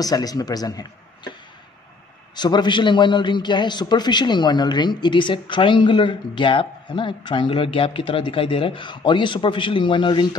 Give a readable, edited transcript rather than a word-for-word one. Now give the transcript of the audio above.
सेलिस में प्रेजेंट है। Superficial inguinal ring क्या है? Superficial inguinal ring it is a triangular gap, है ना, एक ट्रायंगुलर गैप की तरह दिखाई दे रहा है। और ये superficial inguinal ring.